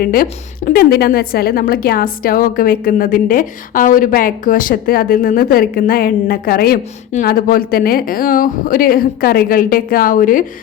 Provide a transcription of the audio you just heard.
ഇതെന്തിനാന്ന് വെച്ചാൽ നമ്മൾ gas stove ഒക്കെ വെക്കുന്നതിന്റെ ആ ഒരു ബാക്ക് വശത്ത് അതിൽ നിന്ന് തെറിക്കുന്ന എണ്ണക്കറയും അതുപോലെ തന്നെ ഒരു കറികളുടെയൊക്കെ ആ ഒരു